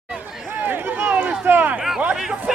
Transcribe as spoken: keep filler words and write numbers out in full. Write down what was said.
Give me the ball this time. Watch the